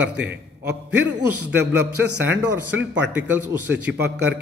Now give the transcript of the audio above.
करते हैं और फिर उस डेवलप से सैंड और सिल्ट पार्टिकल्स उससे चिपक कर।